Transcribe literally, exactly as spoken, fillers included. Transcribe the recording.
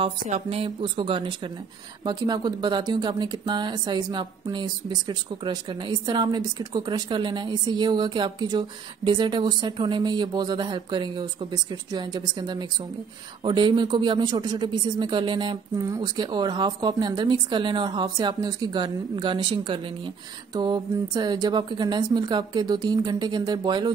Half से आपने उसको गार्निश करना है। बाकी मैं आपको बताती हूँ कि आपने कितना साइज में आपने इस बिस्किट्स को क्रश करना है। इस तरह आपने बिस्किट को क्रश कर लेना है। इससे ये होगा कि आपकी जो डेजर्ट है वो सेट होने में ये बहुत ज़्यादा हेल्प करेंगे उसको, बिस्किट्स जो हैं जब इसके अंदर मिक्स होंगे। और डेयरी मिल्क को भी आपने छोटे छोटे पीसेस में कर लेना है उसके, और हाफ को आपने अंदर मिक्स कर लेना है और हाफ से आपने उसकी गार्निशिंग कर लेनी है। तो जब आपके कंडेंस मिल्क आपके दो तीन घंटे के अंदर बॉयल हो।